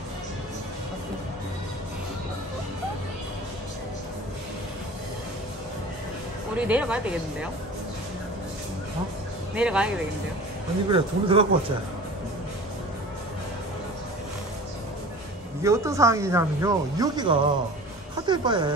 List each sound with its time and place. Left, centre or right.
6.5 s speech: centre
9.6 s speech: centre
10.9 s speech: centre
15.6 s speech: centre